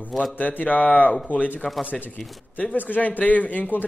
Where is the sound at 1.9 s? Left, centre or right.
Centre.